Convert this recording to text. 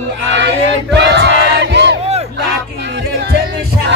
आए पछाडि लागिरहेछन्।